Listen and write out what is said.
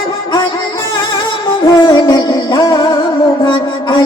আল্লাহ মহান, আল্লাহ মহান।